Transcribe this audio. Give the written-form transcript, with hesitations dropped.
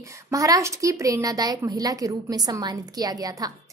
महाराष्ट्र की प्रेरणादायक महिला के रूप में सम्मानित किया गया था।